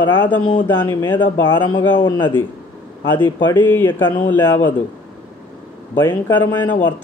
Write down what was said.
అపరాధము దాని మీద భారముగా ఉన్నది, అది పడి ఇకను లేవదు. భయంకరమైన.